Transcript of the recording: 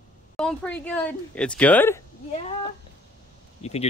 Going pretty good. It's good? Yeah. You think you're